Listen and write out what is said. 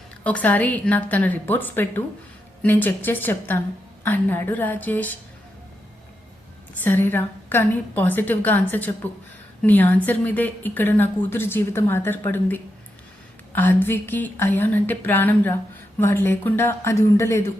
ఒకసారి నాకు తన రిపోర్ట్స్ పెట్టు, నేను చెక్ చేసి చెప్తాను అన్నాడు రాజేష్. సరేరా, కానీ పాజిటివ్గా ఆన్సర్ చెప్పు. నీ ఆన్సర్ మీదే ఇక్కడ నా కూతురు జీవితం ఆధారపడింది. ఆద్వికి అయాన్ అంటే ప్రాణం రా, వాడు లేకుండా అది ఉండలేదు.